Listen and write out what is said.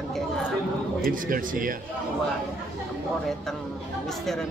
Keng Vince Garcia. Wa, ampo retang Mister and